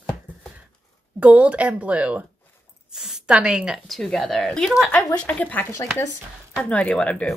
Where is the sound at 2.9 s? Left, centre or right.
Centre.